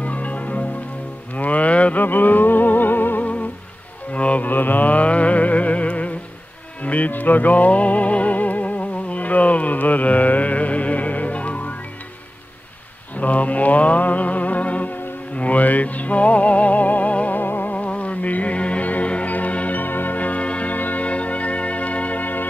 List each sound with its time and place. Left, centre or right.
0.0 s music: left
2.0 s music: left
4.1 s music: left
4.5 s music: left
13.1 s music: left
17.4 s music: left
17.7 s music: left